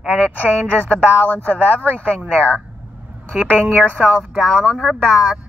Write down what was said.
And it changes the balance of everything there. Keeping yourself down on her back.